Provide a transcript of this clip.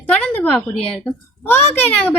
தொடர்ந்து பார்க்கக்கூடிய இருக்கும். ஓகே, நாங்கள்.